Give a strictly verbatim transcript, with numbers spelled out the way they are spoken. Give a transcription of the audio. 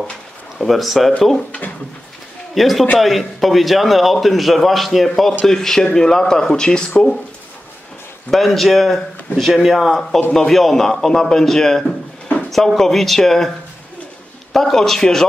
Wersetu. Jest tutaj powiedziane o tym, że właśnie po tych siedmiu latach ucisku będzie ziemia odnowiona. Ona będzie całkowicie tak odświeżona.